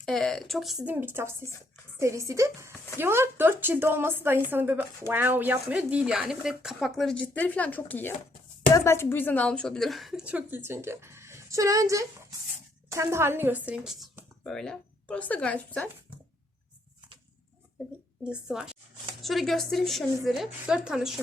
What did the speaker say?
Çok istediğim bir kitap serisiydi. Genel olarak 4 cildi olması da insanı böyle wow yapmıyor değil yani. Bir de kapakları, ciltleri falan çok iyi. Biraz belki bu yüzden almış olabilirim. Çok iyi çünkü. Şöyle önce kendi halini göstereyim ki böyle. Burası da gayet güzel. Bir yazısı var. Şöyle göstereyim şömizleri. 4 tane şömiz.